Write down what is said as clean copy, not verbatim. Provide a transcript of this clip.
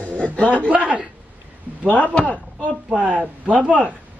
Бабах! Бабах! Опа! Бабах!